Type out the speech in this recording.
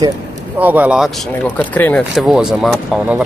Mnogo je lakše nego kad krene da te voza mapa, ono.